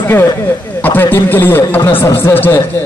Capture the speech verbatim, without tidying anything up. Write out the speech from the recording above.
अपने टीम के लिए अपना सर्वश्रेष्ठ।